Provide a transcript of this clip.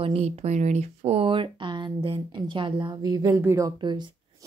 NEET 2024, and then inshallah we will be doctors.